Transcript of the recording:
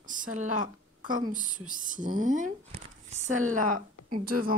Celle-là comme ceci. Celle-là devant.